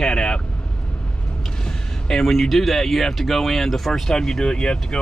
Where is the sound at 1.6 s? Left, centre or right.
Centre.